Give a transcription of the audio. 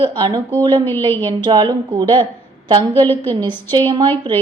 அனுகூலமில்லை என்றாலும் கூட தங்களுக்கு நிச்சயமாய்.